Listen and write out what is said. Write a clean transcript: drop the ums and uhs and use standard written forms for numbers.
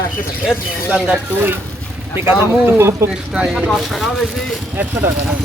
এ দোকানদার তুই ঠিক আছে। 10 টাকা বেশি। 100 টাকা।